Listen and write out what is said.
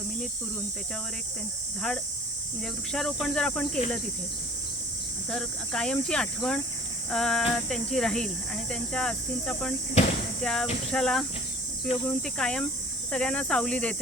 जमिनीत पुरून त्याच्यावर एक झाड म्हणजे वृक्षारोपण जर आपण केलं तिथे तर कायमची आठवण त्यांची राहील आणि त्यांच्या अस्थींचा पण त्या वृक्षाला उपयोग होऊन ते कायम सगळ्यांना सावली देत.